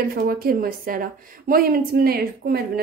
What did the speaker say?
الفواكه المعسله. المهم نتمنى يعجبكم البنات.